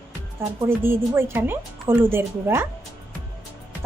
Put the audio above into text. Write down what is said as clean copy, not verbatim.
তারপরে দিয়ে দিব এখানে হলুদের গুঁড়া।